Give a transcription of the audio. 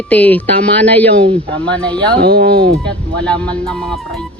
Tama na yung. Tama na yaw. Oo. Chat, wala man lang mga fried.